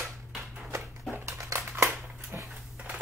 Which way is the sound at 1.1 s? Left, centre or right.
Right.